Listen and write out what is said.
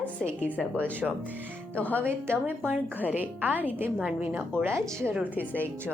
શેકી શકો છો. તો હવે તમે પણ ઘરે આ રીતે માંડવીના ઓળા જરૂરથી શેકજો.